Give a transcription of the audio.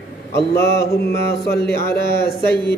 Allahumma salli ala.